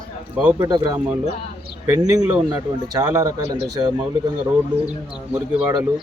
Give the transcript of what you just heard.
బావుపేట గ్రామంలో పెండింగ్లో ఉన్నటువంటి చాలా రకాల, అంటే మౌలికంగా రోడ్లు, మురికివాడలు.